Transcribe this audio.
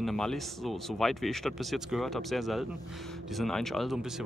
Mallis, so weit wie ich das bis jetzt gehört habe, sehr selten. Die sind eigentlich alle so ein bisschen